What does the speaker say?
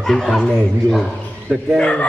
Chúng ta nghe như tơkeng.